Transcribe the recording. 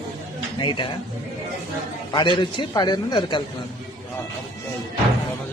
నైటా? పాడేరు వచ్చి పాడేరు నుండి అరకు వెళ్తున్నాను.